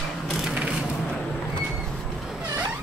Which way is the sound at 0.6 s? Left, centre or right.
Right.